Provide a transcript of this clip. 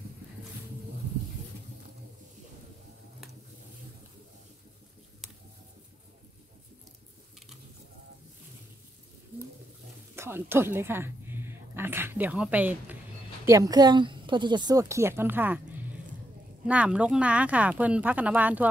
ถอนต้นเลยค่ะ ค่ะ เดี๋ยวเราไปเตรียมเครื่องเพื่อที่จะซั่วเขียดก่อนค่ะ น้ำลงนาค่ะ เพิ่นพากันหว่านถั่ว